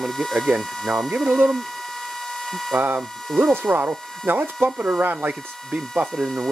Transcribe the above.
I'm going to get, again, now I'm giving it a little throttle. Now let's bump it around like it's being buffeted in the wind.